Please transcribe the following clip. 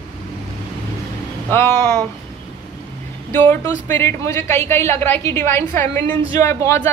Door to spirit, मुझे कहीं कहीं लग रहा है कि डिवाइन फेमिनिन्स जो है बहुत ज़्यादा।